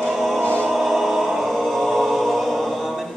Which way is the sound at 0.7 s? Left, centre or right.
Centre.